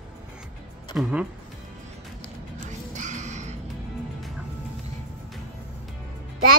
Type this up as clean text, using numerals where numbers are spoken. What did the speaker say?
Mm-hmm.